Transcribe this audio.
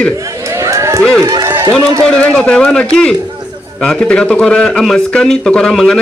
Bono nkorire ngoteba naki? Gaki tiga tokore amasikani, tokore amang'ana.